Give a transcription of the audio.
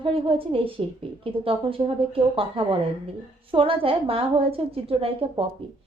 হয়েছেন এই শিল্পী, কিন্তু তখন সেভাবে কেউ কথা বলেননি। শোনা যায় মা হয়েছেন চিত্রনায়িকা পপি।